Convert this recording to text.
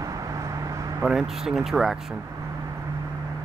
What an interesting interaction.